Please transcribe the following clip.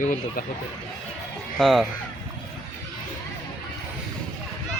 बोलतो दाखवतो. हां.